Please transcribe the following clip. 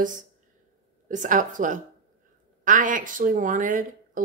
This outflow. I actually wanted a